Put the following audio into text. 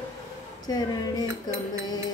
चरण कमल।